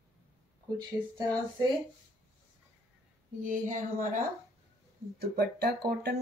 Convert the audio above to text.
कुछ इस तरह से। ये है हमारा दुपट्टा कॉटन।